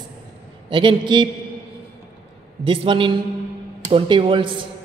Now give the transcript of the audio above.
Again keep this one in 20 volts.